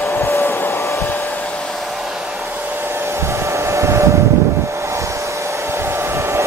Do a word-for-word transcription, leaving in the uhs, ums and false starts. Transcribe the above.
(no speech)